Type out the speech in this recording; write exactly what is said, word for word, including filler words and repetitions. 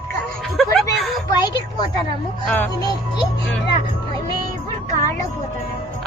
ఇప్పుడు మేము బయటికి పోతున్నాము ఆ. తినేకి. రా- మేము ఇప్పుడు కార్లో పోతున్నాము.